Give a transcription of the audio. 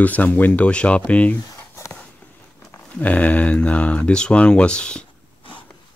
Do some window shopping, and this one was.